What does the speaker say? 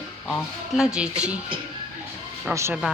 O, dla dzieci. Proszę bardzo.